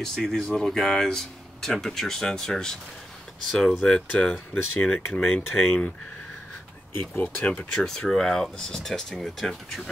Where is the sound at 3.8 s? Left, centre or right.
Centre.